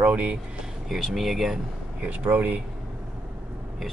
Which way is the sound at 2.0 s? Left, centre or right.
Right.